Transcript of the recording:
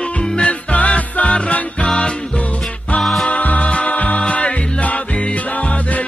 Me estás arrancando, ay, la vida del